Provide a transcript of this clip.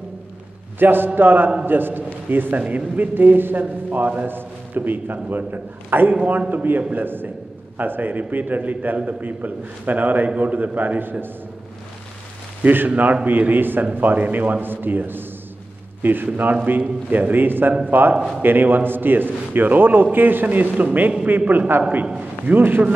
Just or unjust, is an invitation for us to be converted. I want to be a blessing. As I repeatedly tell the people whenever I go to the parishes, you should not be a reason for anyone's tears. You should not be a reason for anyone's tears. Your whole vocation is to make people happy. You should